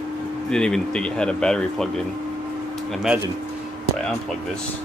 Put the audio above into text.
Didn't even think it had a battery plugged in. And imagine if I unplug this.